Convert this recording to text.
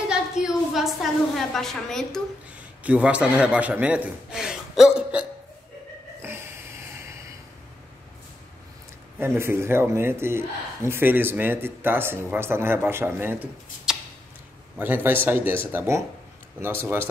Verdade que o Vasco tá no rebaixamento? Que o Vasco tá no rebaixamento? É. É, meu filho, realmente, infelizmente, tá assim. O Vasco tá no rebaixamento. Mas a gente vai sair dessa, tá bom? O nosso Vasco.